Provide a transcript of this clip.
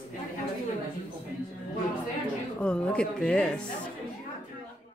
Oh, look at this.